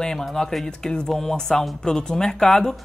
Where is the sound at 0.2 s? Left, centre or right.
Centre.